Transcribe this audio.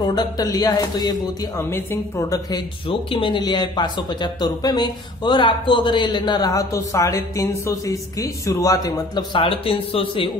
Product लिया है तो ये बहुत ही अमेजिंग प्रोडक्ट है जो कि मैंने लिया है 575 रुपए में। और आपको अगर ये लेना रहा तो 350 से इसकी शुरुआत है, मतलब 350 से।